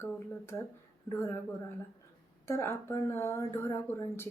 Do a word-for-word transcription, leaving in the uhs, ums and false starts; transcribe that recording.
कौलं तर ढोरागुराला. तर आपण ढोरागुरांची.